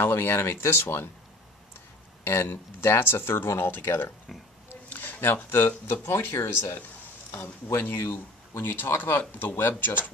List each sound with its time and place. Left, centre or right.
0.0 s speech: left
2.2 s speech: left
4.8 s speech: left